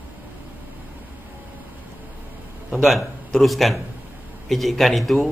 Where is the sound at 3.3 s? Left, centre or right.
Centre.